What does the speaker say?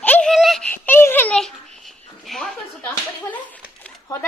এইফালে, এইফালে। মই কৈছো কাম কৰিবলৈ। সদায়।